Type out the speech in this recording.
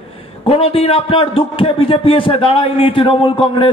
কোনোদিন আপনার দুঃখে বিজেপি এসে দাঁড়ায়নি, তৃণমূল কংগ্রেস।